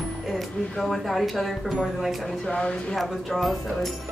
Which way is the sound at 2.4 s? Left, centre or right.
Centre.